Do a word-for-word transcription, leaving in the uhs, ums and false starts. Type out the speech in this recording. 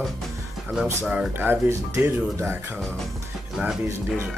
I mean, I'm sorry, iVision Digital dot com and iVision Digital.